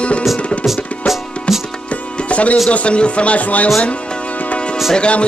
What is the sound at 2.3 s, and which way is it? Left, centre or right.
Speech, left.